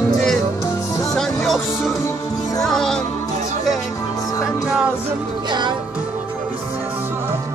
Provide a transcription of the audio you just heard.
Sen yoksun. Ne an işte sen lazım gel.